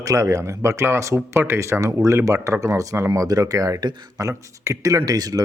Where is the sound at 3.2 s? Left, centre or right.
Right.